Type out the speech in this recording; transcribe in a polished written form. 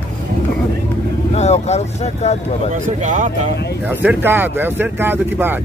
Não, é o cara do cercado que vai bater. Ah, tá. É o cercado que bate.